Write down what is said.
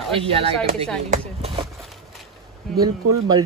एक ये वाला आइटम देखिए, बिल्कुल।